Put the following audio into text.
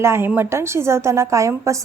आहे. मटण शिजवताना कायम.